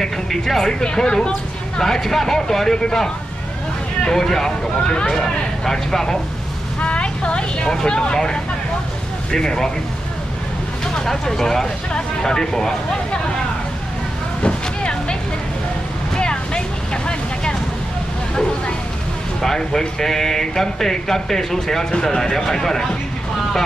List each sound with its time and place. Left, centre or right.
0.0 s speech: centre
4.1 s speech: centre
5.1 s speech: centre
6.8 s a sound: left
7.7 s speech: left
9.3 s speech: centre
11.1 s speech: centre
14.4 s vehicle: left
16.2 s vehicle: left
19.4 s speech: centre